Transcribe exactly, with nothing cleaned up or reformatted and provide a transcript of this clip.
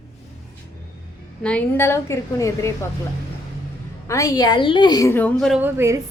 நான் இந்த அளவுக்கு இருக்குன்னு எதிரே பார்க்கல. ஆனால் எல்லு ரொம்ப ரொம்ப பெருசு.